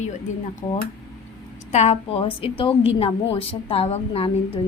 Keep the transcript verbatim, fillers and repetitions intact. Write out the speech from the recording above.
Din ako. Tapos, ito ginamos, ang tawag namin dun.